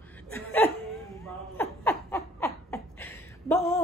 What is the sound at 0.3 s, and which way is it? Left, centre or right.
Laughter, centre.